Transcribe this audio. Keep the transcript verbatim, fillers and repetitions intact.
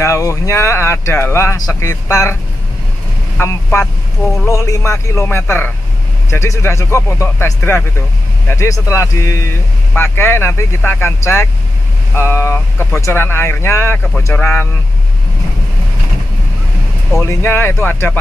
Jauhnya adalah sekitar empat puluh lima kilometer. Jadi sudah cukup untuk test drive itu. Jadi setelah dipakai nanti kita akan cek eh, kebocoran airnya, kebocoran olinya itu ada.